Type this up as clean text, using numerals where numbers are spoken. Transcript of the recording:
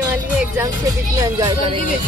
वाली है, एग्जाम के बीच में एंजॉय करेंगे।